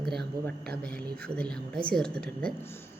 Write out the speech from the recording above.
ഗ്രാമ്പു, പട്ട, bay leaf ഇതെല്ലാം കൂടെ ചേർത്തിട്ടുണ്ട്.